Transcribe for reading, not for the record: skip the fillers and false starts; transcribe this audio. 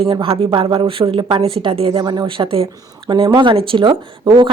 এর ভাবি বারবার ওর শরীরে পানি ছিটা দিয়ে দেয়, মানে ওর সাথে মানে মজা নিচ্ছিল। ও।